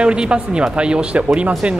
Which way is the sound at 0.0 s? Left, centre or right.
Centre.